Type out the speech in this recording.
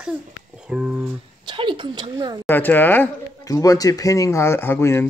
헐. 찰리 금 장난 아니야. 자, 두 번째 panning 하고 있는데.